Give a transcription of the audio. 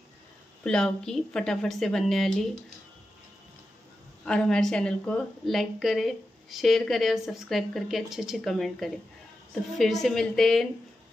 पुलाव की, फटाफट से बनने वाली। और हमारे चैनल को लाइक करें, शेयर करें और सब्सक्राइब करके अच्छे अच्छे कमेंट करें। तो फिर से मिलते हैं।